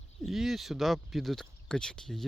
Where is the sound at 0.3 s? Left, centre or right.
Centre.